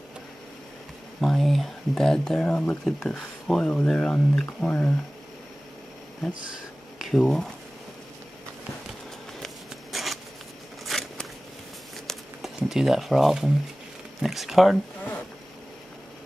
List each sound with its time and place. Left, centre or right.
1.2 s speech: centre
2.8 s speech: centre
7.0 s a sound: centre
9.9 s a sound: centre
10.9 s crackle: centre
12.4 s speech: centre